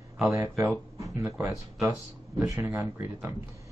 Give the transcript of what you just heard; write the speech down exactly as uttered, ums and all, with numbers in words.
How they had failed in the quest. Thus the Shinigami greeted them.